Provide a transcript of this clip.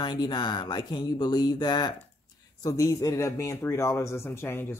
$99. Like, can you believe that? So these ended up being $3 or some change as